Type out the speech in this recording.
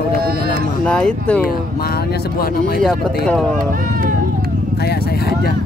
Udah punya nama. Nah itu. Iya, mahalnya sebuah nama itu seperti itu. Iya. Kayak saya aja.